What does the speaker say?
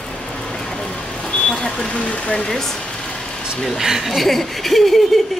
I don't know. What happened when you burn this? Smell.